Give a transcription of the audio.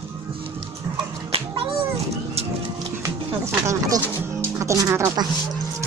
Hugas na tayo Makati. Makati mga tropa.